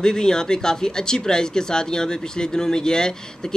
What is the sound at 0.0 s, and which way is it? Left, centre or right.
Speech, left.